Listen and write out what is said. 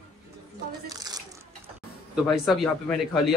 तो भाई साहब यहाँ पे मैंने खा लिया।